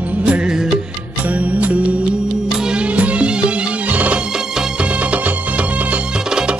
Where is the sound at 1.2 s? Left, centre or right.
Right.